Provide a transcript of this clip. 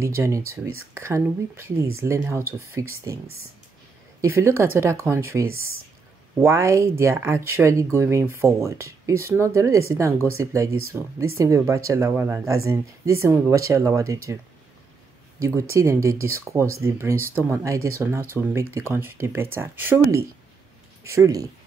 Religion into it. Can we please learn how to fix things? If you look at other countries, why they are actually going forward, it's not they don't sit down and gossip like this. So this thing with Babachir Lawal, and as in this thing with Babachir Lawal they do. You go see them, they discuss, they brainstorm on ideas on how to make the country better. Truly, truly.